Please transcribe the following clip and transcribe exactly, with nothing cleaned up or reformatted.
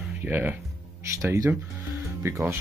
yeah, stadium, because.